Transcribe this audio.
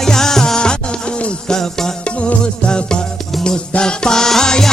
या मुस्तफ़ा मुस्तफ़ा मुस्तफ़ा।